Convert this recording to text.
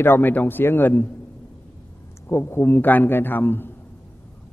เราไม่ต้องเสียเงิน ควบคุมการกระทำ